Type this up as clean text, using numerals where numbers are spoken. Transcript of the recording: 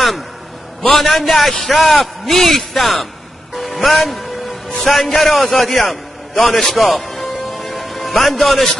مانند اشرف نیستم. من سنگر آزادیم، دانشگاه. من دانشگاه.